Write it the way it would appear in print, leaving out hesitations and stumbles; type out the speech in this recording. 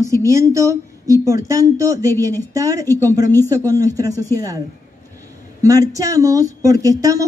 Conocimiento y por tanto de bienestar y compromiso con nuestra sociedad. Marchamos porque estamos